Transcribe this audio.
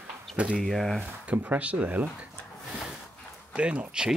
It's bloody compressor there, look. They're not cheap.